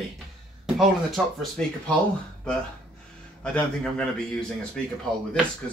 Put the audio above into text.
Hole in the top for a speaker pole, but I don't think I'm going to be using a speaker pole with this because